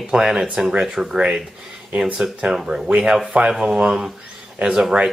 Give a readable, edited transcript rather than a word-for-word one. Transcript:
Planets in retrograde in September. We have 5 of them as of right.